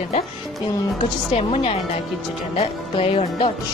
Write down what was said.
കുറച്ച് സ്റ്റെമ്മും ഞാൻ ഉണ്ടാക്കി വെച്ചിട്ടുണ്ട്. ക്ലേ കൊണ്ടോ.